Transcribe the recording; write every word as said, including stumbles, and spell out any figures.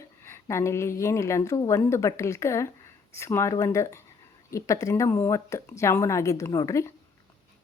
ನಾನಿಲ್ಲಿ ಏನಿಲ್ಲ ಅಂದರೂ ಒಂದು ಬಟ್ಟಲ್ಗೆ ಸುಮಾರು ಒಂದು ಇಪ್ಪತ್ತರಿಂದ ಮೂವತ್ತು ಜಾಮೂನ್ ಆಗಿದ್ದು ನೋಡಿರಿ.